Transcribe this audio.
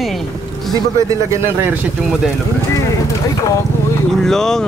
Hindi ba pwede lagyan ng rare sheet yung modelo, pre? Hindi. Ay, gago eh. Yun lang.